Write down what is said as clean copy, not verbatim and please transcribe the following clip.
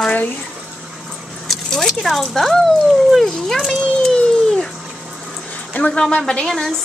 Already. Look at all those! Yummy! And look at all my bananas.